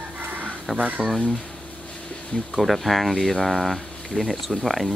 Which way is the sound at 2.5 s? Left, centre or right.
Centre.